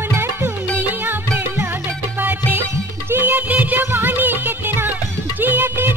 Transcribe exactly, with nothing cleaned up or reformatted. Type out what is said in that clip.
न दुनिया पे लागत बाटे। जियते जवानी कितना, जियते।